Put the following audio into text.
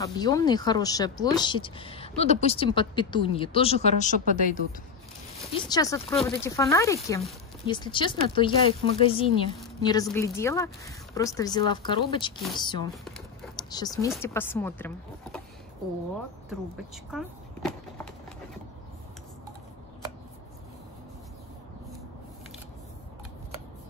Объемные, хорошая площадь. Ну, допустим, под петуньи тоже хорошо подойдут. И сейчас открою вот эти фонарики. Если честно, то я их в магазине не разглядела. Просто взяла в коробочке и все. Сейчас вместе посмотрим. О, трубочка.